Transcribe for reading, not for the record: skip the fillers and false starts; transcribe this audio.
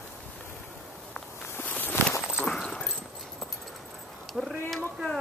Remo.